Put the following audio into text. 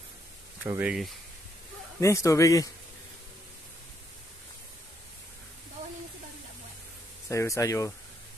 Strawberry. Ni strawberry. Bawah ni mesti baru nak buat. Sayur-sayur.